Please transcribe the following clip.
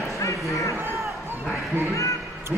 Here. 19.